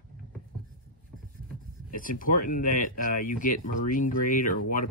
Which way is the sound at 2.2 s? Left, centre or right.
Left.